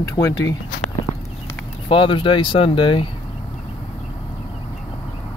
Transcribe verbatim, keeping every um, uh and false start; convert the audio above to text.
twenty, Father's Day Sunday.